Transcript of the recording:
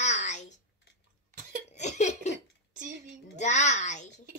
Die. Die.